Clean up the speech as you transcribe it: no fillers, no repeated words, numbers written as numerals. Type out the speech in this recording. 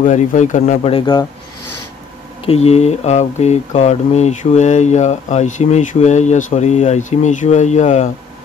Verify करना पड़ेगा कि ये आपके कार्ड में इशू है या आईसी में इशू है, या सॉरी आईसी में इशू है या।